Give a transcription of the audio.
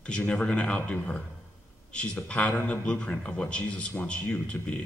Because you're never going to outdo her. She's the pattern, the blueprint of what Jesus wants you to be.